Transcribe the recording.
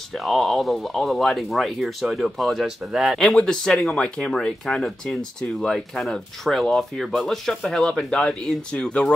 All the lighting right here, so I do apologize for that. And with the setting on my camera, it kind of tends to like kind of trail off here, but let's shut the hell up and dive into the